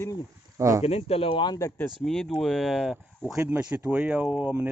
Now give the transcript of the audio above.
سنين. لكن انت لو عندك تسميد وخدمه شتوية ومن.